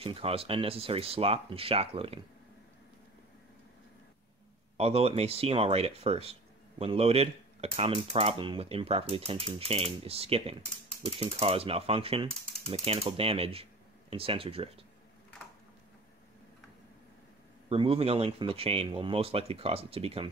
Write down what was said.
Can cause unnecessary slop and shock loading. Although it may seem alright at first, when loaded, a common problem with improperly tensioned chain is skipping, which can cause malfunction, mechanical damage, and sensor drift. Removing a link from the chain will most likely cause it to become